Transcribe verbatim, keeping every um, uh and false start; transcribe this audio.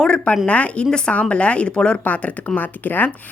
Powder பண்ண இந்த சாம்பலை இது போல் ஒரு பாத்திரத்துக்கு மாற்றிக்கிறேன்.